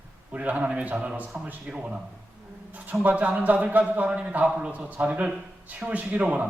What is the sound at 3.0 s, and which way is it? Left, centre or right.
A man's voice, right.